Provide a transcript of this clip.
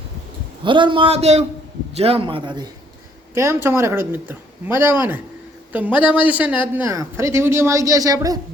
હર હર મહાદેવ, જય માતાજી. કેમ છો મારા ખેડૂત મિત્રો? મજામાં ને? તો મજામાં જ છે ને. આજના ફરીથી વિડીયોમાં આવી ગયા છે આપણે.